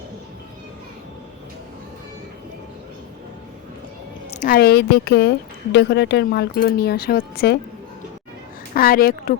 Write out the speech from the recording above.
আর এই দিকে ডেকোরেটের মালগুলো নিয়ে আসা হচ্ছে। আর একটু।